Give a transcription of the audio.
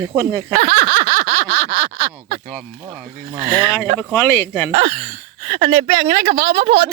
คนค่ะ เมากระท่อมบ่ จึงเมา บ่ อย่าไปขอเลขซั่น อันนี้แป้งอยู่ในกระเป๋ามาโพด